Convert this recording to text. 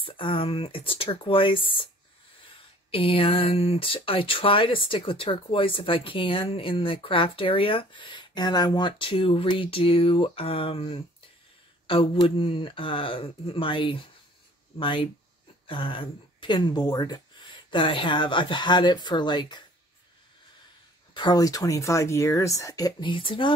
It's turquoise, and I try to stick with turquoise if I can in the craft area, and I want to redo a wooden, my pin board that I have. I've had it for like probably 25 years. It needs an